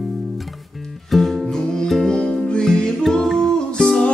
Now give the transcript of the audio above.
Num mundo ilusório.